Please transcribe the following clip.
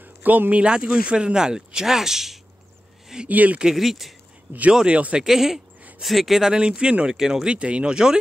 Con mi látigo infernal, ¡chas! Y el que grite, llore o se queje, se queda en el infierno. El que no grite y no llore,